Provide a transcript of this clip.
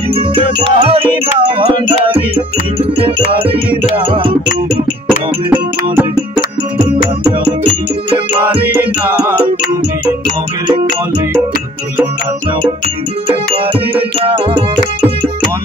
চিনতে পারি না ভান্ডারি, চিনতে পারি না তুমি নবের কলে নাচাও, চিনতে পারি না তুমি নবের কলে নাচাও, চিনতে পারি না।